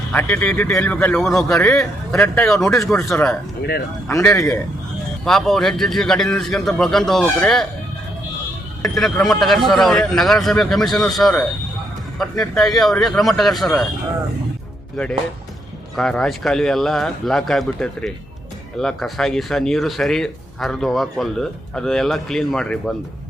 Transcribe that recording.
ಅಟ್ಟಿಟ್ಟು ಇಟ್ಟಿಟ್ಟು ಎಲ್ಲಿ ಬೇಕಲ್ಲಿ ಹೋಗೋದು ಹೋಗ್ತಾರ್ರಿ. ಕರೆಕ್ಟಾಗಿ ಅವ್ರು ನೋಟಿಸ್ ಕೊಡ್ರಿ ಸರ್ ಅಂಗಡಿಯರಿಗೆ. ಪಾಪ ಅವ್ರು ಹೆಚ್ಚು ಹೆಚ್ಚಿಗೆ ಗಾಡಿ ನಿಲ್ಲಿಸ್ಕೊಂತ ಬಳ್ಕೊಂತ ಹೋಗ್ಬೇಕ್ರಿ. ಹೆಚ್ಚಿನ ಕ್ರಮ ತಗರ್ ಸರ್ ಅವ್ರಿಗೆ. ನಗರಸಭೆ ಕಮಿಷನರ್ ಸರ್ ಕಟ್ಟುನಿಟ್ಟಾಗಿ ಅವರಿಗೆ ಕ್ರಮ ತಗರ್ ಸರ್. ಕಡೆ ರಾಜಕಾಲುವೆ ಎಲ್ಲ ಬ್ಲಾಕ್ ಆಗಿಬಿಟ್ಟೈತೆ ರೀ. ಎಲ್ಲ ಕಸ ಗಿಸ, ನೀರು ಸರಿ ಹರಿದು ಹೋಗಕ್ವಲ್ದು. ಅದು ಎಲ್ಲ ಕ್ಲೀನ್ ಮಾಡಿರಿ ಬಂದು.